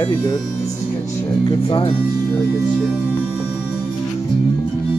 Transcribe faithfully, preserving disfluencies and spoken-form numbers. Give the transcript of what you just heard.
Heavy, dude. This is good shit. Good find. This is really good shit.